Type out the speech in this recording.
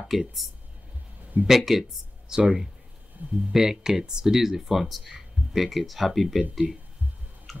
Beckett, sorry, Beckett. So this is the font, Beckett, happy birthday.